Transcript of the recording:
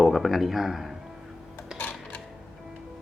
กับรัชกาลที่ 5